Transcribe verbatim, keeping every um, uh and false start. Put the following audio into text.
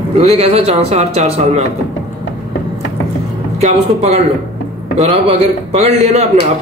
वो एक ऐसा चांस है हर चार साल में आता है कि आप उसको पकड़ लो, और आप अगर पकड़ लिया ना आपने, आप।